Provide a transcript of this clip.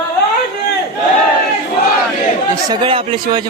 हे सगळे आपले शिवाजी.